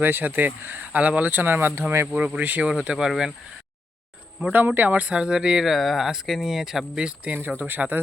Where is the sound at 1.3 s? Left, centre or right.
Right.